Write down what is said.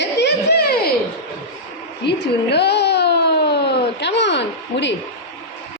দিয়েছে, কি সুন্দর! কেমন মুড়ি?